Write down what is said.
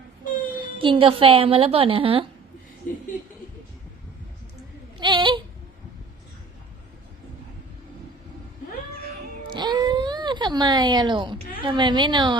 กินกาแฟมาแล้วเปล่านะฮะ เอ๊ะ ทำไมอะลูกทำไมไม่นอน